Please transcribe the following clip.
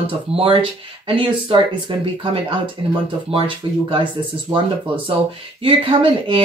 Of March. A new start is going to be coming out in the month of March for you guys. This is wonderful. So you're coming in.